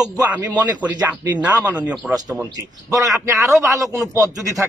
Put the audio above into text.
যোগ্য আমি মনে করি যে আপনি না মাননীয় পররাষ্ট্রমন্ত্রী, বরং আপনি আরো ভালো কোনো পদ যদি থাকে।